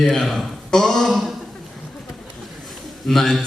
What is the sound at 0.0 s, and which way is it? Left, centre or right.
Speech, centre.